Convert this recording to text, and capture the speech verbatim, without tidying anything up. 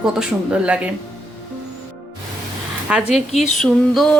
কত সুন্দর লাগে। আজকে কি সুন্দর।